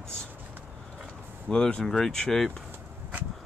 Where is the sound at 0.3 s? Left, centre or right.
Right.